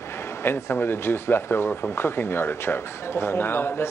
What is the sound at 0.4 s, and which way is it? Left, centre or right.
Speech, left.